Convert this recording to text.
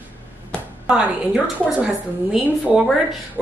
Body and your torso has to lean forward.